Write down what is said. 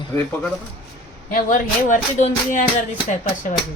अरे पकड. हे वर, हे वरती 2-3 हजार दिसत आहेत 500 बाजू.